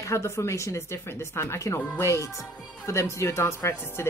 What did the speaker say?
How the formation is different this time. I cannot wait for them to do a dance practice to